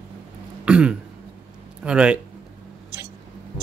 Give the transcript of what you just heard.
Alright.